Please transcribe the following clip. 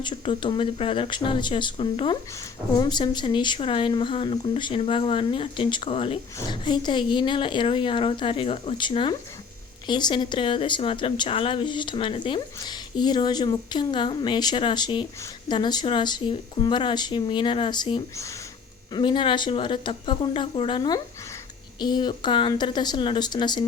చుట్టూ 9 ప్రదక్షిణాలు చేసుకుంటూ ఓం శం శనీశ్వరాయ నమః అనుకుంటూ శని భగవాన్ని అర్చించుకోవాలి. అయితే ఈ నెల 26వ తారీఖు వచ్చిన ఈ శని త్రయోదశి మాత్రం చాలా విశిష్టమైనది. ఈరోజు ముఖ్యంగా మేషరాశి, ధనుస్సు రాశి, కుంభరాశి, మీనరాశి వారు తప్పకుండా కూడాను ఈ యొక్క అంతర్దశలు నడుస్తున్న శని.